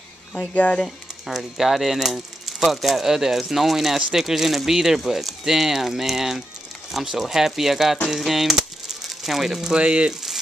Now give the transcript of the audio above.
I got it. I already got it, and then fuck that other ass knowing that sticker's gonna be there, but damn, man. I'm so happy I got this game. Can't wait to play it.